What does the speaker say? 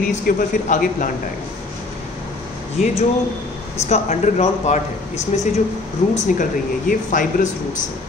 Leaves के ऊपर फिर आगे प्लांट आएगा। ये जो इसका अंडरग्राउंड पार्ट है, इसमें से जो रूट्स निकल रही हैं ये फाइब्रस रूट्स हैं।